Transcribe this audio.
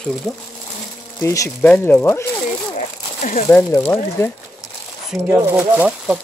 Oturdum. Değişik Bella var. Bella var. Bir de Sünger Bob var. Bak.